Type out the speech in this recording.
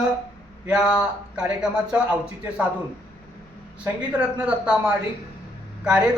या कार्यक्रमाचं औचित्य साधून संगीतरत्न दत्ता महाडिक कार्य.